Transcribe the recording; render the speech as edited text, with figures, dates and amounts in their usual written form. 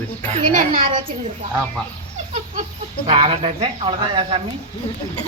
இல்லைன்னா என்ன ஆறு வச்சிருந்துருப்பான். ஆமா. அரை டஜன் அவ்வளோதான் சாமி.